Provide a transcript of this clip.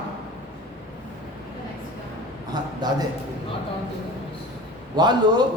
అదే వాళ్ళు.